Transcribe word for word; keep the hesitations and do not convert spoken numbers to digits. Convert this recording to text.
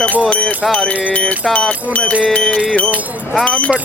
बोरे सारे टाकून देई हो, आंबट.